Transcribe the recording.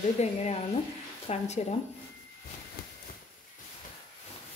ഇതെങ്ങനെയാണെന്ന് കാണിച്ചു തരാം.